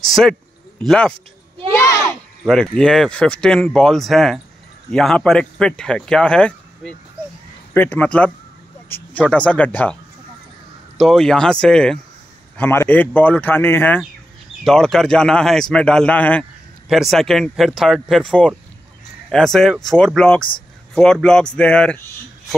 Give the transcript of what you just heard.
Sit left. Very. ये 15 balls हैं। यहाँ पर एक पिट है। क्या है? पिट मतलब छोटा सा गड्ढा। तो यहाँ से हमारे एक बॉल उठानी है, दौड़ कर जाना है, इसमें डालना है, फिर सेकंड, फिर थर्ड, फिर फोर्थ, ऐसे 4 blocks, 4 blocks there.